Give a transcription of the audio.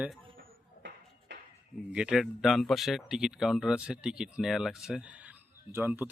গেটের ডান পাশে ticket counter আছে, টিকিট নেওয়া লাগছে। জনপ্রতি।